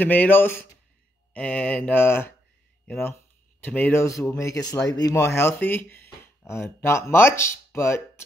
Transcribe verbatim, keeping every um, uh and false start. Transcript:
Tomatoes, and uh, you know, tomatoes will make it slightly more healthy. Uh, not much, but.